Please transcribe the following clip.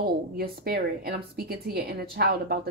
Your spirit, and I'm speaking to your inner child about the